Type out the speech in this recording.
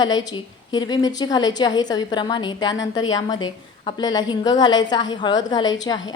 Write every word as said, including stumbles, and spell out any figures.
घालायची, हिरवी मिरची घालायची आहे चवीप्रमाणे. त्यानंतर यामध्ये आपल्याला हिंग घालायचा आहे, हळद घालायची आहे.